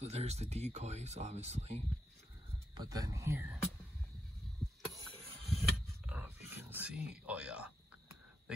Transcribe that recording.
So there's the decoys, obviously. But then here, I don't know if you can see. Oh yeah. They